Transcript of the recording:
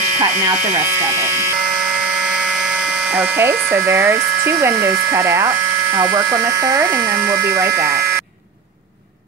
Cutting out the rest of it. Okay, so there's two windows cut out. I'll work on the third and then we'll be right back.